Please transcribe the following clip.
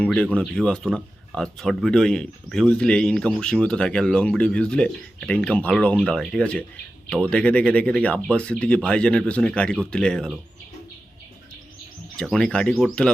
Video কোনো view আসতো না, আর short video views দিলে ইনকাম সীমিত থাকে, আর long video views দিলে একটা ইনকাম ভালো রকম দাঁড়ায়, ঠিক আছে। তো দেখে দেখে দেখে দেখে আব্বাস সিদ্দিকী ভাইজানের পেছনে কাটি করতে লেগে গেল। যখনই কাটি করতে।